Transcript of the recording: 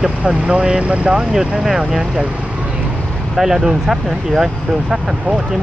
Chụp hình Noel bên đó như thế nào nha anh chị. Đây là đường sách nè anh chị ơi, đường sách thành phố Hồ Chí.